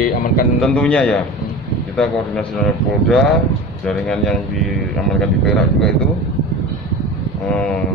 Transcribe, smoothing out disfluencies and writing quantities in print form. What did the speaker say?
Diamankan tentunya ya. Kita koordinasi dengan Polda, jaringan yang diamankan di Perak juga itu.